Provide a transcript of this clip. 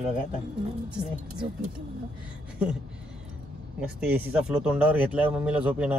बघा आता. झोप येते मला. मस्त एसीचा फ्लो तोंडावर घेतलाय, मम्मीला झोप येणार.